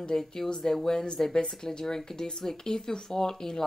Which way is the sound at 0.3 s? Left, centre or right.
Centre.